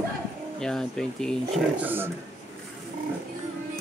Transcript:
Yan, 20 inches.